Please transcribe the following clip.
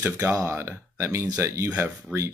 Of God, that means that you have reached.